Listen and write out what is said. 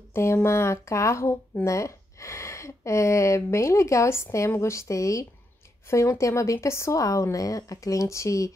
Tema carro, né? É bem legal esse tema, gostei. Foi um tema bem pessoal, né? A cliente.